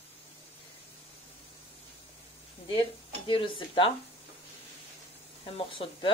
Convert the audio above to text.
نديرو الزبدة، un morceau de.